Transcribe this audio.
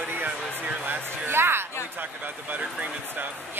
I was here last year. Yeah. And we talked about the buttercream and stuff.